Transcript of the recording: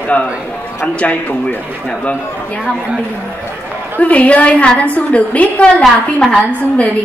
Ăn chay cầu nguyện. Dạ vâng. Dạ không, anh đi rồi. Quý vị ơi, Hà Thanh Xuân được biết là khi mà Hà Thanh Xuân về Việt